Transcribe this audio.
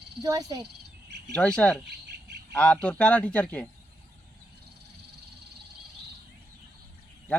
জয় sir. জয় sir. আর তোর para teacher কে?